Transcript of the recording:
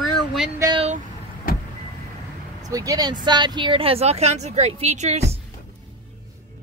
Rear window. As we get inside here, it has all kinds of great features.